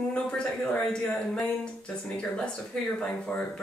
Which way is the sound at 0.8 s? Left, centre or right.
Centre.